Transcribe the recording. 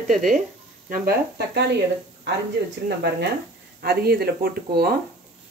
அடுத்தது நம்ம தக்காளி அரிஞ்சு வச்சுருந்தோம் பாருங்கள், அதையும் இதில் போட்டுக்குவோம்.